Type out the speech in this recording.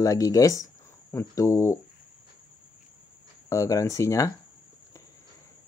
Lagi guys untuk currency-nya.